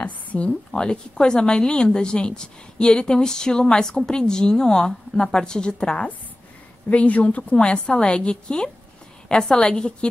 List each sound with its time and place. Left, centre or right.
0.0 s a sound: left
0.7 s a woman's voice: centre
6.9 s a woman's voice: left